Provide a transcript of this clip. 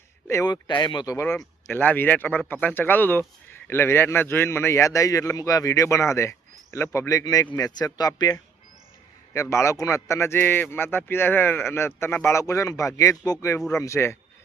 એટલે એવો એક ટાઈમ હતો, બરાબર. એટલે આ વિરાટ અમારે પતંગ ચગાવતો હતો, એટલે વિરાટના જોઈને મને યાદ આવી ગયું, એટલે મેં આ વિડીયો બનાવી દે, એટલે પબ્લિકને એક મેસેજ તો આપીએ કે બાળકોનું અત્યારના જે માતા પિતા છે અને અત્યારના બાળકો છે ને, ભાગ્યે જ કોઈક એવું રમશે.